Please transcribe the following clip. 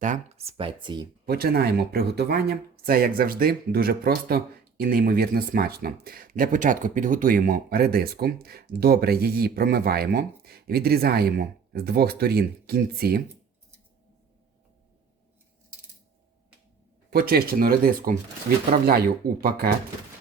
та спеції. Починаємо приготування. Все, як завжди, дуже просто і неймовірно смачно. Для початку підготуємо редиску, добре її промиваємо, відрізаємо з двох сторін кінці. Почищену редиску відправляю у пакет.